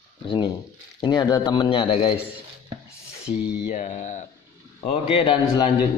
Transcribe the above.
Di sini. Ini ada temennya ada guys. Siap. Oke, dan selanjutnya.